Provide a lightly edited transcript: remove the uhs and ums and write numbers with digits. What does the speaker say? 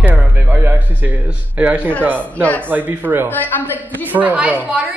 Camera, babe. Are you actually serious? Are you actually going to throw up? No, be for real. Yes. Like, I'm like, did you see my eyes watering? For real, bro.